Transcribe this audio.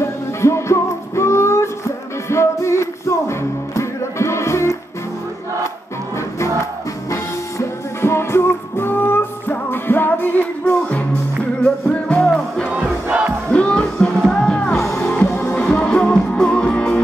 Chcemy dokąd pójść, chcemy zrobić to, tyle wrócić. Chcemy poczuć puls, ciało wprawić w ruch, byle było luźno tak. Chcemy dokąd pójść.